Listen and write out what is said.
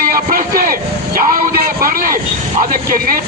ಪ್ರಶ್ನೆ ಯಾವುದೇ ಬರಲಿ, ಅದಕ್ಕೆ.